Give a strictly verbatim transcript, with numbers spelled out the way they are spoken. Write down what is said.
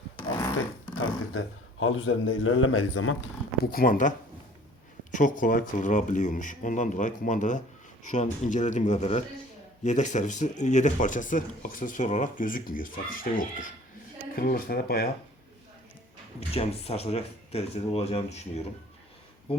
Aksi takdirde halı üzerinde ilerlemediği zaman bu kumanda çok kolay kırılabiliyormuş. Ondan dolayı kumandada şu an incelediğim kadarıyla yedek servisi, yedek parçası aksesuar olarak gözükmüyor. Satışta yoktur. Kırılırsa da bayağı bütçemizi sarsacak derecede olacağını düşünüyorum. Bu